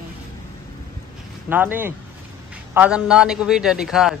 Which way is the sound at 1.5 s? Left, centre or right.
Centre.